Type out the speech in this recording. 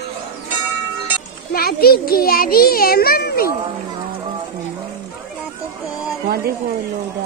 नाती गिरी है मम्मी। वहाँ देखो लोग।